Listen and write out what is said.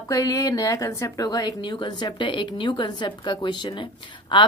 आपके लिए नया कंसेप्ट होगा, एक न्यू कंसेप्ट है, एक न्यू कंसेप्ट का क्वेश्चन है। आप।